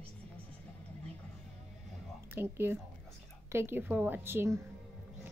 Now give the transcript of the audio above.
Thank you. Thank you for watching.